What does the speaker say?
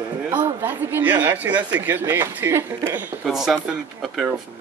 Oh, that's a good name. Yeah, actually, that's a good name too. Put something apparel from.